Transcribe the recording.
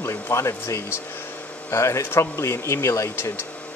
One of these, and it's probably an emulated.